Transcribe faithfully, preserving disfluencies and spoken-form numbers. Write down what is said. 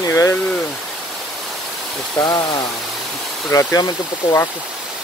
Nivel está relativamente un poco bajo.